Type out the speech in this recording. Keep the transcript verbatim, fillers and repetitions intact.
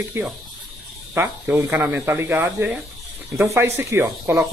Aqui, ó. Tá? Porque o encanamento tá ligado e é. Então faz isso aqui, ó. Coloca.